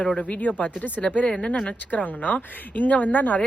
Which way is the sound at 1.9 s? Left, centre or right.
Left.